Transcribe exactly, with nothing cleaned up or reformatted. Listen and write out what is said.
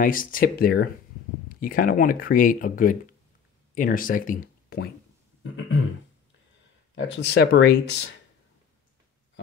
Nice tip there. You kinda wanna create a good intersecting point. That's what separates.